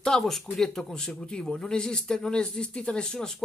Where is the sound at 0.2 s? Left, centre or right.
Centre.